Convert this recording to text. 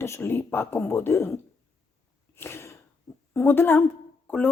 சொல்லி பார்க்கும்போது, முதலாம்.